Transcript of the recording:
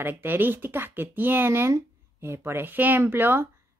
Características que tienen, por ejemplo,